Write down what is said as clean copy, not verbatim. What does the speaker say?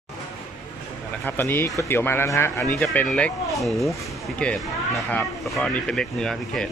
นะครับ ตอนนี้ก๋วยเตี๋ยวมาแล้วนะฮะ อันนี้จะเป็นเล็กหมูพิเกตนะครับ แล้วก็อันนี้เป็นเล็กเนื้อพิเกต